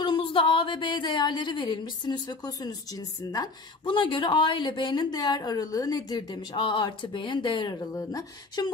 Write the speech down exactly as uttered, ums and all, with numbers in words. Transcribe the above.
Sorumuzda A ve B değerleri verilmiş sinüs ve kosinüs cinsinden. Buna göre A ile B'nin değer aralığı nedir demiş. A artı B'nin değer aralığını. Şimdi